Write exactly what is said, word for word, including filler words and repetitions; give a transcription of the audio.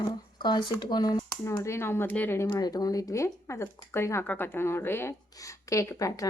ಕಾಯಿಸಿಟ್ಕೊಂಡು ನೋಡ್ರಿ. ನಾವು ಮೊದಲೇ ರೆಡಿ ಮಾಡಿ ಇಟ್ಕೊಂಡಿದ್ವಿ, ಅದಕ್ಕೆ ಕುಕ್ಕರಿಗೆ ಹಾಕಾಕತ್ತೇವೆ ನೋಡ್ರಿ ಕೇಕ್ ಪ್ಯಾಟ್ರನ್.